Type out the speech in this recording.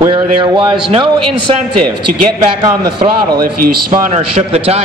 Where there was no incentive to get back on the throttle if you spun or shook the tire.